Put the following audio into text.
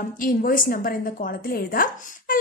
ഈ invoice number എന്ന കോളത്തിൽ എഴുതാം.